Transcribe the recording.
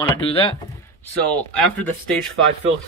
Want to do that. So after the stage 5 filter.